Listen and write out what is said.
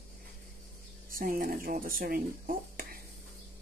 So I'm gonna draw the syringe up.